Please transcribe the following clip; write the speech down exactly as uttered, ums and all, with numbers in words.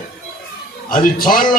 అది చాలు.